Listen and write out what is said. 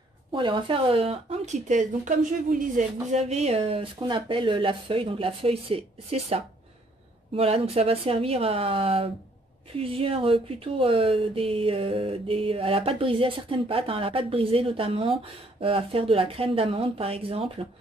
Bon, allez, on va faire un petit test. Donc, comme je vous le disais, vous avez ce qu'on appelle la feuille. Donc, la feuille, c'est ça. Voilà, donc ça va servir à plusieurs, plutôt à la pâte brisée, à certaines pâtes, hein, à la pâte brisée notamment, à faire de la crème d'amande par exemple.